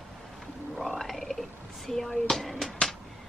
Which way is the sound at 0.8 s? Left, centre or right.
Centre.